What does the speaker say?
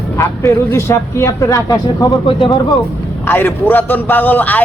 আপনি রুজি সাহেব কি আপনার আকাশের খবর কইতে পারবো? আইরে পুরাতন পাগল।